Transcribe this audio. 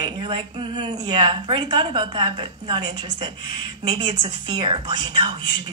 And you're like, mm-hmm, yeah, I've already thought about that, but not interested. Maybe it's a fear. Well, you know, you should be